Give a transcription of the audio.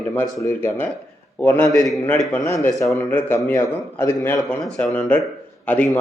மாதிரி சொல்லியிருக்காங்க. 1ஆம் தேதிக்கு முன்னாடி பண்ணால் அந்த 700 கம்மியாகும், அதுக்கு மேலே போனால் 700 அதிகமாக.